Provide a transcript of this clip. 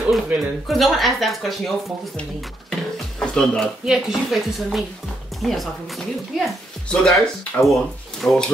Who's winning? Because no one asked that question, you all focused on me. It's not that. Yeah, because you focused on me. Yeah, so I focused on you. Yeah. So guys, I won. I was